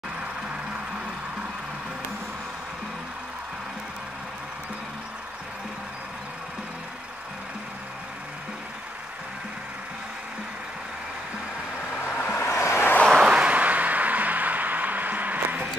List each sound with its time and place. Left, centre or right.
12.1 s vehicle: left
12.4 s vehicle: left
13.1 s a sound: centre